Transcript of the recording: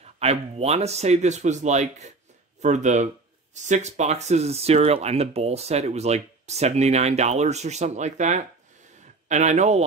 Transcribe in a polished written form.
I want to say this was like, for the 6 boxes of cereal and the bowl set, it was like $79 or something like that. And I know a